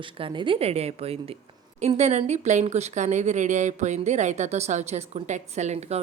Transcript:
కుష్కా అనేది రెడీ అయిపోయింది. ఇంతేనండి, ప్లెయిన్ కుష్కా అనేది రెడీ అయిపోయింది. రైతాతో సర్వ్ చేసుకుంటే ఎక్సలెంట్గా.